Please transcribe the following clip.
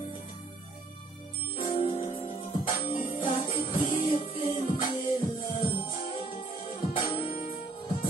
If I could be up in the middle of.